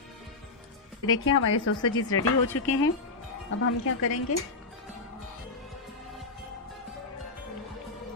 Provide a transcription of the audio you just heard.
देखिए हमारे sausages ready हो चुके हैं। अब हम क्या करेंगे,